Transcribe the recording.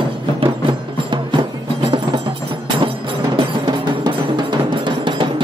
(no speech)